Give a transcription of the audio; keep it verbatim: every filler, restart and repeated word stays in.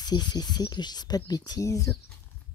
C C C, que je dise pas de bêtises.